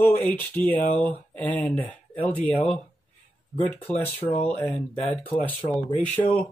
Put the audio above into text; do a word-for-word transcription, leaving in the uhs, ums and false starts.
Low H D L and L D L, good cholesterol and bad cholesterol ratio.